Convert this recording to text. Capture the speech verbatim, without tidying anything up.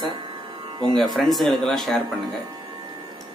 உங்கள் ஃப்ரெண்ட்ஸுங்களுக்கெல்லாம் ஷேர் பண்ணுங்கள்.